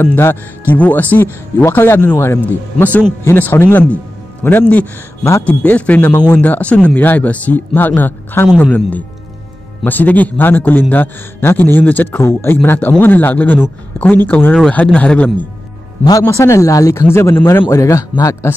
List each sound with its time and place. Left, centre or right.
0.0 s speech: centre